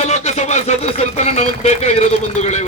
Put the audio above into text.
ಲೋಕಸಭಾ ಸದಸ್ಯರತನ ನಮಗ್ ಬೇಕಾಗಿರೋದು ಬಂಧುಗಳೇ.